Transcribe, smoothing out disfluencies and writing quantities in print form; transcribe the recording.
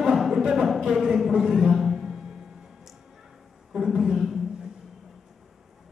விட்டப்பா கேட்கிறேன், கொடுக்குறியா? கொடுப்பியா?